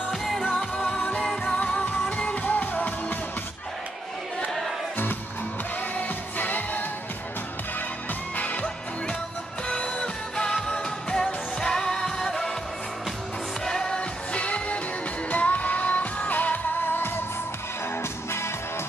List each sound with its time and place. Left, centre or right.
0.1 s music: centre
0.5 s music: centre; by 3.2 s left
5.9 s music of asia: left
8.4 s music: left; by 12.5 s centre
13.7 s music: centre; by 17.1 s left